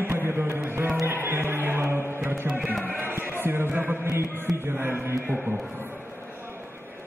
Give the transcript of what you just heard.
Победу одержал Данила Корчемкин, Северо-Западный федеральный округ.